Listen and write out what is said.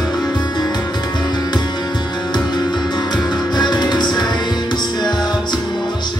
Have you taken steps to watch?